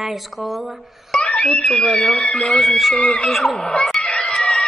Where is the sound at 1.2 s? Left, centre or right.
Left.